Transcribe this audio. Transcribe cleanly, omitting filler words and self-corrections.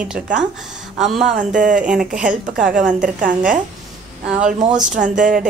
இருக்கான். அம்மா வந்து எனக்கு ஹெல்ப்புக்காக வந்திருக்காங்க. ஆல்மோஸ்ட் வந்து.